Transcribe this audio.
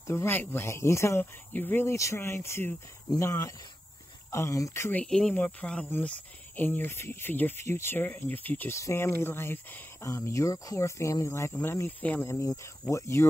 the right way. You know, you're really trying to not create any more problems in your future and your future's family life, your core family life. And when I mean family, I mean what you're